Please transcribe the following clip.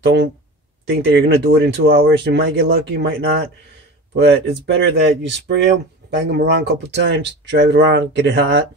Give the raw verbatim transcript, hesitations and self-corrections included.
Don't think that you're gonna do it in two hours. You might get lucky, you might not. But it's better that you spray them, bang them around a couple times, drive it around, get it hot.